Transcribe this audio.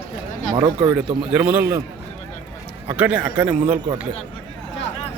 మరొక వీడియోతో జర ముందర అక్కడనే ముందరకు అట్లే.